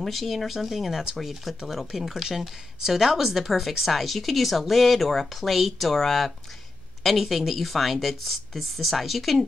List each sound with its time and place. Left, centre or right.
0.2 s speech: centre